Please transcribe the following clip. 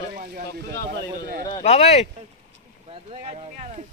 బాబాయ్.